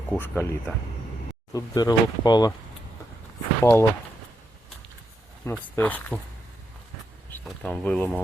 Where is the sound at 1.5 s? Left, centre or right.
Centre.